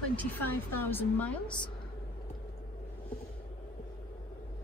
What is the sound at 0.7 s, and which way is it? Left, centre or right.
Speech, centre.